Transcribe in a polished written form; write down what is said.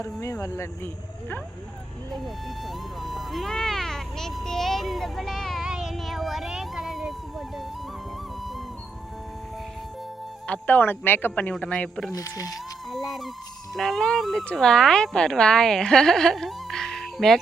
யாருமே வரல நீ. அம்மா, நேற்று இந்த போல என்னைய ஒரே கலர் ட்ரெஸ் போட்டு வர சொன்னாங்க. அத்தை உனக்கு மேக்கப் பண்ணி விட்டனா எப்படி இருந்துச்சு? நல்லா இருந்துச்சு. நல்லா இருந்துச்சு. வாய பாரு வாய.